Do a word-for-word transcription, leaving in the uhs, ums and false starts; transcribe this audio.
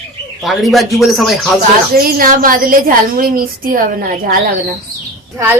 পাগড়ি বাজছি বলে সবাই হাসবে না। পাগড়ি না বাঁধলে ঝালমুড়ি মিষ্টি হবে না, ঝাল হবে না। ঝাল।